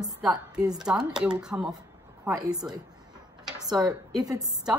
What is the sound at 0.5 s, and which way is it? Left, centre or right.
A woman's voice, centre.